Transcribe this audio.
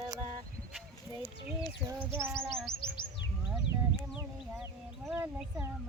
જયતી સોગાળા વતરે મણિયારે મન.